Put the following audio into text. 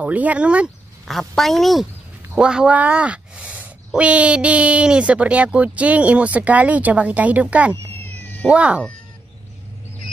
Lihat teman, apa ini? Wah wah. Widih, ini sepertinya kucing, imut sekali. Coba kita hidupkan. Wow.